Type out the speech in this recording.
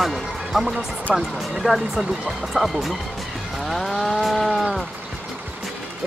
Palay ang mga sustansya na galing sa lupa at sa abono. Ah.